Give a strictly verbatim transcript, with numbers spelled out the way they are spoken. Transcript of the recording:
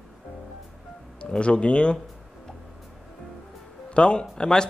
É um joguinho. Então, é mais